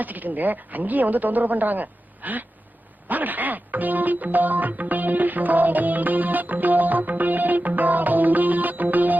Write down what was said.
பேசிக்கிட்டு இருந்தேன், அங்கேயும் வந்து தொந்தரவு பண்றாங்க. வாங்கடா.